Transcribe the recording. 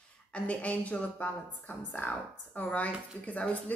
And the Angel of Balance comes out, all right? Because I was